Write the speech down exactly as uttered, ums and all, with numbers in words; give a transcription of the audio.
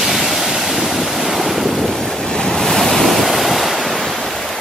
(no speech)